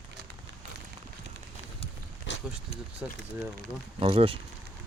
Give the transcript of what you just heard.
Хочете записати заяву, так? А вже ж.